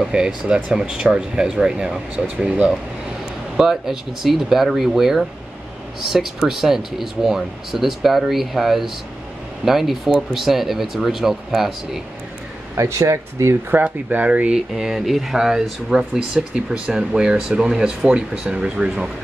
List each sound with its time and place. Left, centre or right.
0.1 s speech: centre
3.5 s speech: centre
12.7 s speech: right
13.8 s speech: right
14.5 s speech: centre